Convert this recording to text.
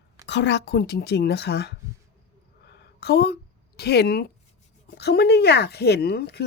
เขารักคุณจริง ๆนะคะ เขาเห็น เขาไม่ได้อยากเห็นคือ